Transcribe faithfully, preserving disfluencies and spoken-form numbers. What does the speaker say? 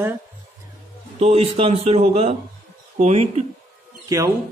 है, तो इसका आंसर होगा पॉइंट क्यू।